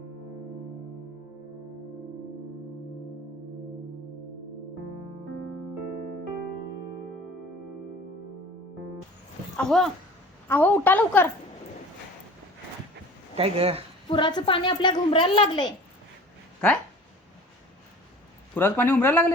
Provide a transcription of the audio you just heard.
अहो अहो, उठा लवकर. काय ग? पुराचं पाणी आपल्या घुमरायला लागलंय. काय, पुराचं पाणी उमरायला लागले?